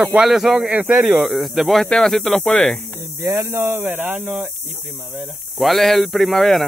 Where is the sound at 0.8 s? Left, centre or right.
Centre.